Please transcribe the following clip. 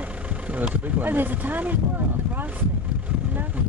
Yeah, there's a big one. Oh, there's a tiny little one in the grass there. Lovely.